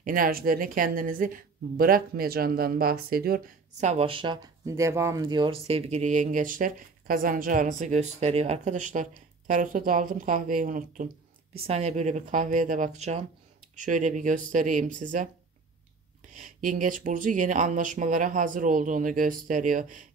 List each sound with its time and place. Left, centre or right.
0.0 s speech: right
16.3 s speech: right